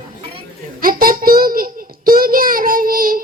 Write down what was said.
आता तू घे आरोही.